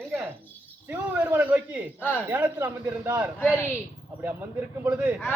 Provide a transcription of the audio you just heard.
எங்க சிவபெருமானை நோக்கி தியானத்தில் அமர்ந்திருந்தார். சரி. அப்படி அமர்ந்திருக்கும் பொழுது.